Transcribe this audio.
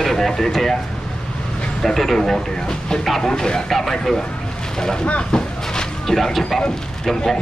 这个五块啊，内底就五块啊，这大补腿啊，大麦克啊，来啦，一人一包，2公。